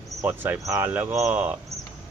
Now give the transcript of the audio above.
ปลดสายพานแล้วก็